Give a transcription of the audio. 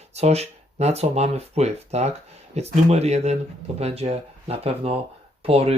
Coś, na co mamy wpływ, tak? Więc numer jeden to będzie na pewno pory.